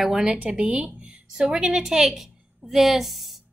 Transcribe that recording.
I want it to be. So we're going to take this.